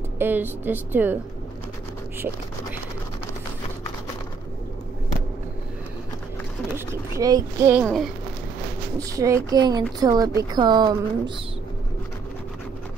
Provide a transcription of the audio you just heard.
Is this to shake. Just keep shaking and shaking until it becomes.